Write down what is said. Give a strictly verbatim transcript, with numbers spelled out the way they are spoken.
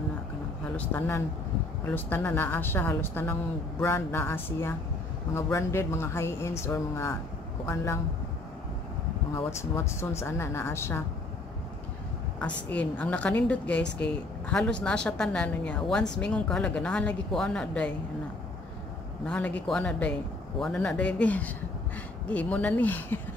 Ana kanang halos tanan, halos tanan naa siya, halos tanang brand naa siya. Mga branded, mga high ends or mga kuan lang, mga Watson Watsons ana naa siya. As in, ang nakanindot guys kay halos naa siya tanan niya. Once mingon ka hala, ganahan lagi ko ana day, ana. Ganahan lagi ko ana day. Kuan na na day. Gihimo na ni.